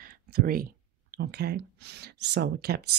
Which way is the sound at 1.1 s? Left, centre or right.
Right.